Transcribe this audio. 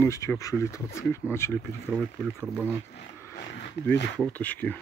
Полностью обшили торцы, начали перекрывать поликарбонат. Двери, форточки.